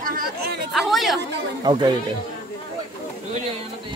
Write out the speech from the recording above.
A Julio. Ok.